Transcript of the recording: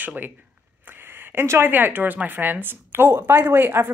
Enjoy the outdoors, my friends. Oh, by the way, I've